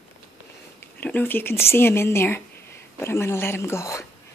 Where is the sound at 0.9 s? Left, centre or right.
Centre; by 4.0 s left.